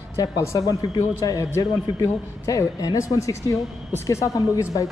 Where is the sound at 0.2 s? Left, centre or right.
Left.